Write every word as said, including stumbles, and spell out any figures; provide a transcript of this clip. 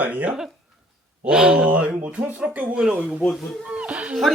아니냐? 와, 이거 뭐 촌스럽게 보이려고 이거 뭐, 뭐.